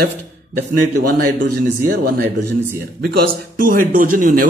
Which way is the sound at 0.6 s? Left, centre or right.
Right.